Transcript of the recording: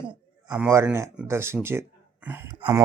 అమ్మవారిని దర్శించి.